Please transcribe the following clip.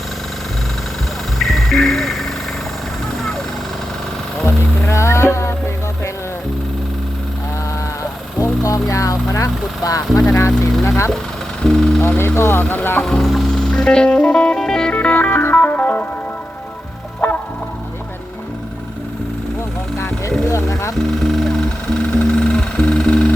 สวัสดีครับนี่ก็เป็น วงกลองยาวคณะกุดบากพัฒนาศิลป์นะครับ ตอนนี้ก็กำลัง test เครื่องนะครับ นี่เป็น ช่วงของการ test เครื่องนะครับ